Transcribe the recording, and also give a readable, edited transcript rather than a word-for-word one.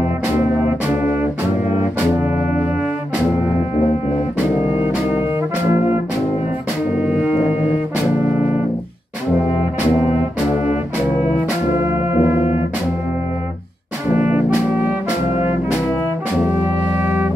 (no speech)